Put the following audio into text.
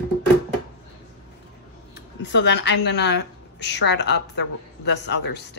And so then I'm gonna shred up this other stick.